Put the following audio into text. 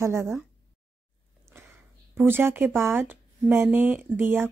लगा। पूजा के बाद मैंने दिया।